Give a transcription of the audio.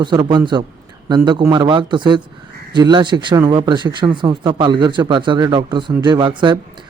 सरपंच नंदकुमार वाघ तसेच जिल्हा शिक्षण व प्रशिक्षण संस्था पालघरचे प्राचार्य डॉक्टर संजय वाघसाहेब.